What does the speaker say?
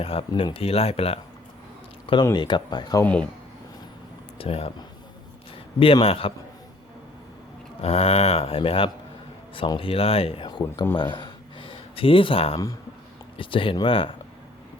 ครับหนึ่งทีไล่ไปละ ก็ต้องหนีกลับไปเข้ามุม ใช่ไหมครับ เบี้ยมาครับ เห็นไหมครับสองทีไล่ขุนก็มา ทีที่สามจะเห็นว่า